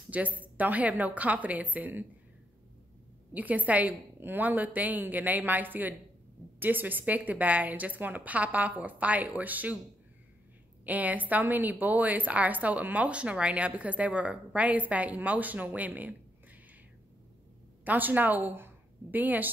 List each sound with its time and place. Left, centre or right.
0.1 s a woman's voice: right
3.3 s a woman's voice: right
10.9 s a woman's voice: right
17.8 s a woman's voice: right